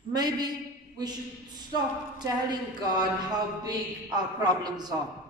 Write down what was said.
Maybe we should stop telling God how big our problems are.